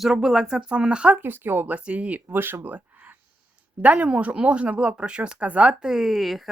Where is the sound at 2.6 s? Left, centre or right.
Right.